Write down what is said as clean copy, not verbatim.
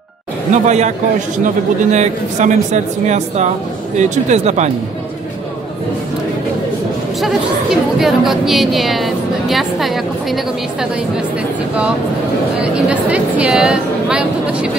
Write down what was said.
Nowa jakość, nowy budynek w samym sercu miasta. Czym to jest dla Pani? Przede wszystkim uwiarygodnienie miasta jako fajnego miejsca do inwestycji, bo inwestycje mają to do siebie,